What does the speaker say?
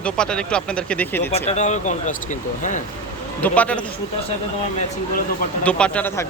দোপাট্টাটা একটু আপনাদেরকে দেখিয়ে দিচ্ছি। দোপাট্টাটা হবে কন্ট্রাস্ট কিন্তু, হ্যাঁ, দোপাট্টাটা সুতার সাথে তোমার ম্যাচিং করে দোপাট্টাটা থাকবে।